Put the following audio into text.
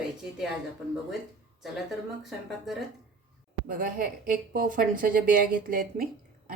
करायचे ते आज आपण बघूयात. चला तर मग स्वयंपाकघरात. बघा, हे एक पाव फणसाच्या बिया घेतल्या आहेत मी.